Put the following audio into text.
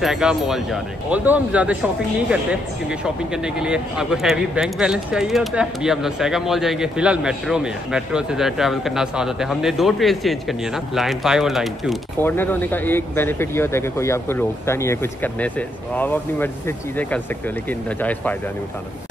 सेगा mall जा रहे हैं। ऑल्दो हम ज़्यादा शॉपिंग नहीं करते क्योंकि शॉपिंग करने के लिए आपको heavy bank balance चाहिए होता है। अभी हम लोग सेगा मॉल जाएंगे। फिलहाल मेट्रो में है, मेट्रो से ज़्यादा ट्रैवल करना आसान होता है। हमने 2 ट्रेन चेंज करनी है ना, लाइन 5 और लाइन 2। फॉरनर होने का एक बेनिफिट ये होता है कि कोई आपको रोकता नहीं है कुछ करने से, तो आप अपनी मर्जी से चीज़ें कर सकते हो, लेकिन नाजायज़ फ़ायदा नहीं उठाना।